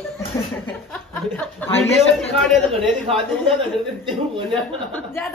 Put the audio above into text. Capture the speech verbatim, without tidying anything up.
Video दिखाने तो घने दिखा दूंगा ना, फिर देते हूँ।